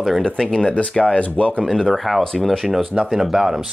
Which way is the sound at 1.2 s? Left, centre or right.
Left.